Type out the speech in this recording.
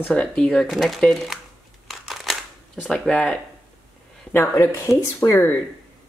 So that these are connected, just like that. Now, in a case where